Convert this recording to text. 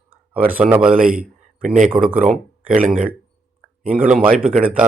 அவர் சொன்ன பதிலை பின்னே கொடுக்கிறோம், கேளுங்கள். நீங்களும் வாய்ப்பு கிடைத்தால்.